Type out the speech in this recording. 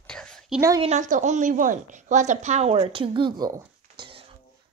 You know you're not the only one who has the power to Google.